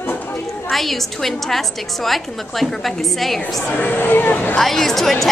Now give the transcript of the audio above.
I use Twintastic so I can look like Rebecca Sayers. I use Twintastic.